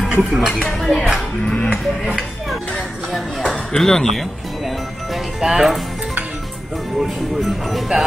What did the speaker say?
커피 맛이. 기념이야. 1년이에요? 그러니까.